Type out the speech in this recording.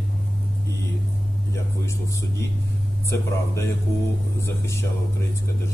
І як вийшло в суді, це правда, яку захищала українська держава.